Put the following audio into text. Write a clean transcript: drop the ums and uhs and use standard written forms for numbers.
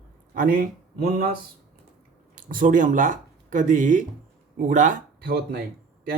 आणि म्हणूनच सोडियमला कधीही उघडा ठेवत नाही.